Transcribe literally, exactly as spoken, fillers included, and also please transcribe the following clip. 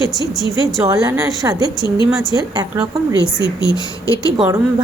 এসেছি জিভে জল আনার স্বাদে চিংড়ি মাছের একরকম রেসিপি। এটি গরম।